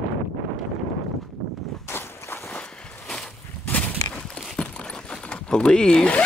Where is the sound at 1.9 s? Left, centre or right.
Left.